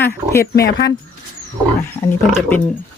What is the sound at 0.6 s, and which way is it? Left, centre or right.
Speech, left.